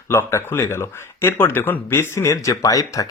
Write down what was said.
লকটা খুলে গেল। এরপর দেখুন বেসিনের যে পাইপ থাকে।